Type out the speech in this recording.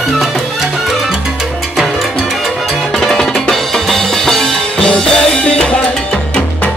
Yo.